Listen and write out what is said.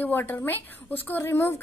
Water में, उसको remove.